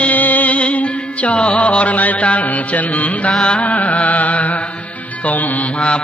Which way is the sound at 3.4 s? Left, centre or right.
Left.